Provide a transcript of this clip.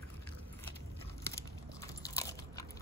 (no speech)